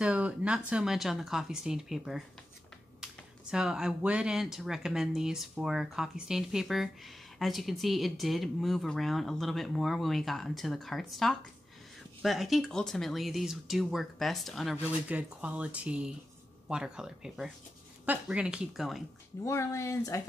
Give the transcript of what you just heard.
So not so much on the coffee stained paper. So I wouldn't recommend these for coffee stained paper. As you can see, it did move around a little bit more when we got onto the cardstock. But I think ultimately these do work best on a really good quality watercolor paper. But we're gonna keep going. New Orleans, I feel